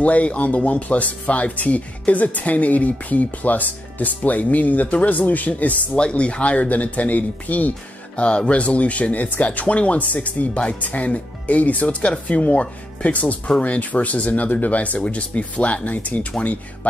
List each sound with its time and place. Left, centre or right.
0.0 s speech: left
5.9 s speech: left
8.2 s speech: left